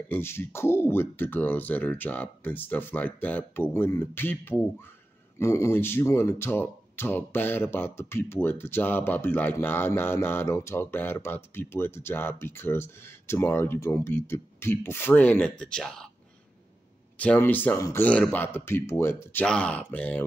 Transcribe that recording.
And she cool with the girls at her job and stuff like that. But when the people, when she want to talk bad about the people at the job, I'll be like, nah, nah, nah, don't talk bad about the people at the job because tomorrow you're going to be the people friend at the job. Tell me something good about the people at the job, man.